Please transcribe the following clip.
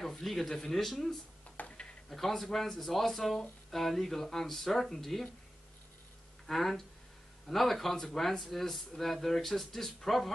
Of legal definitions. A consequence is also legal uncertainty, and another consequence is that there exists